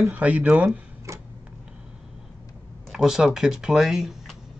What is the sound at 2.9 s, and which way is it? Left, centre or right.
Speech, centre.